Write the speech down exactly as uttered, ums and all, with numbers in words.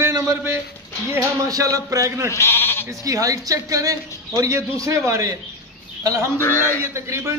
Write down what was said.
Number पे ये है माशाल्लाह प्रेग्नेंट, इसकी हाइट चेक करें और ये दूसरे बारे है। अल्हम्दुलिल्लाह ये तकरीबन।